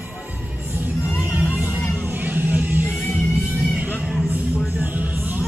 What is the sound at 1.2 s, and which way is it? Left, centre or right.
Music, right.